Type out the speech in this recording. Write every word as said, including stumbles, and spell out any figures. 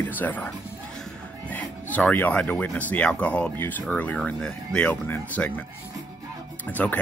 As ever. Sorry y'all had to witness the alcohol abuse earlier in the, the opening segment. It's okay.